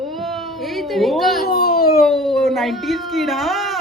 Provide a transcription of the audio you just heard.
ए, इथं विकास. 90s किड हा.